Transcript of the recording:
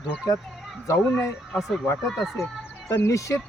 धोक्यात जाऊ नये असं वाटत असेल तर निश्चित.